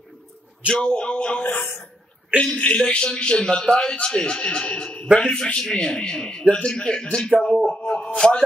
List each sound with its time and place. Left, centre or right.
0.7 s a man's voice: centre
1.4 s a man's voice: left